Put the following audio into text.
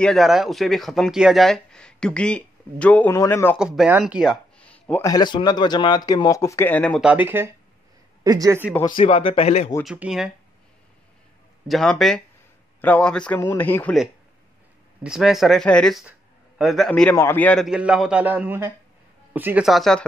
किया जा रहा है उसे भी ख़त्म किया जाए, क्योंकि जो उन्होंने मौक़िफ़ बयान किया वो अहले सुन्नत व जमात के मौक़िफ़ के ऐन मुताबिक है। इस जैसी बहुत सी बातें पहले हो चुकी हैं जहाँ पे रवाफ़िज़ के मुँह नहीं खुले, जिसमें सर फहरिस्त हज़रत अमीर मुआविया रज़ी अल्लाह तआला अन्हु हैं। उसी के साथ साथ।